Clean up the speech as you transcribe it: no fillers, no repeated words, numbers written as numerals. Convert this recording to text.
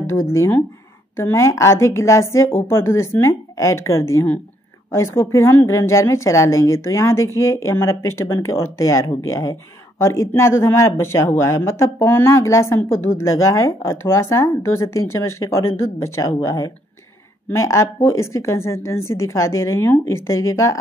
दूध ली हूँ, तो मैं आधे गिलास से ऊपर दूध इसमें ऐड कर दी हूँ और इसको फिर हम ग्राइंडर जार में चला लेंगे। तो यहाँ देखिए ये हमारा पेस्ट बन के और तैयार हो गया है और इतना दूध हमारा बचा हुआ है, मतलब पौना गिलास हमको दूध लगा है और थोड़ा सा 2 से 3 चम्मच के अकॉर्डिंग दूध बचा हुआ है। मैं आपको इसकी कंसिस्टेंसी दिखा दे रही हूँ इस तरीके का।